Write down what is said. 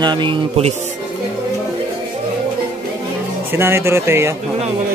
Naming pulis. Si Nanay Dorotea.